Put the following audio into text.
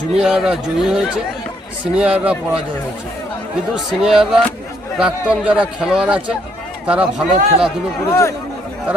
জুনিয়ররা জয়ী হয়েছে, সিনিয়ররা পরাজয় হয়েছে। কিন্তু সিনিয়ররা প্রাক্তন যারা খেলোয়াড় আছে তারা ভালো খেলাধুলো করেছে। তারা।